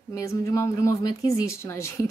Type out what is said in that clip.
Mesmo de um movimento que existe na gente.